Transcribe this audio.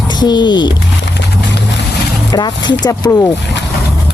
ที่รักที่จะปลูก